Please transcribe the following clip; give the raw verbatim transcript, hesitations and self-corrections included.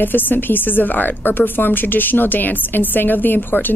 Magnificent pieces of art or performed traditional dance and sang of the importance.